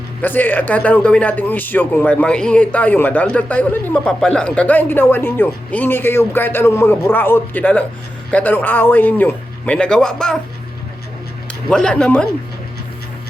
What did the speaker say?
Kasi kahit anong gawin natin issue, kung may mga ingay tayo, madaldal tayo, wala din mapapala. Ang kagayang ginawa ninyo, ingay kayo kahit anong mga buraot, kilala, kahit anong away ninyo. May nagawa ba? Wala naman.